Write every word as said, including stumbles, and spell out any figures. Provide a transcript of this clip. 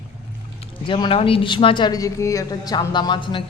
যেমন এখন ইলিশ মাছ আর এই যে কি একটা চান্দা মাছ না।